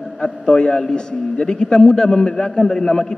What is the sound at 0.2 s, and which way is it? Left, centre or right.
A man's voice, centre.